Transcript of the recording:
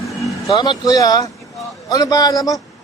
Salamat, kuya. Ano ba alam mo?